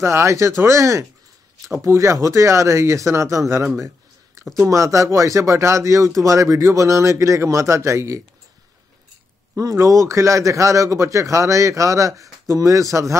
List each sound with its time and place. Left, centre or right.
0.0 s speech: right
9.6 s speech: right